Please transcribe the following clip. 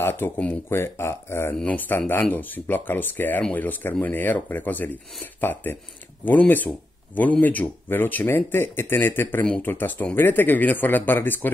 Comunque non sta andando, si blocca lo schermo e lo schermo è nero, quelle cose lì. Fate volume su, volume giù velocemente e tenete premuto il tasto home. Vedete che viene fuori la barra di scorrimento.